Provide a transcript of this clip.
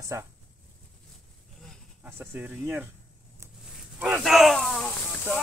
Asa. Asa si Rinier. Asa! Asa!